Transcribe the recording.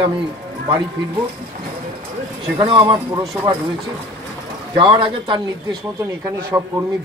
আমি বাড়ি ফিরব, সেখানেও আমার পৌরসভা রয়েছে। যাওয়ার আগে তার নির্দেশ মতন এখানে সব কর্মী।